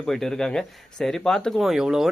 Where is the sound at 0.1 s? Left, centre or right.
Centre.